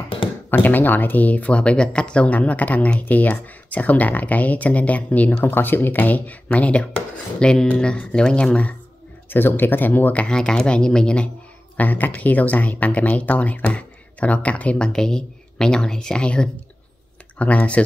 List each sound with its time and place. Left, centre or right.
0.5 s speech: left
9.3 s speech: left
10.2 s speech: centre
11.7 s speech: left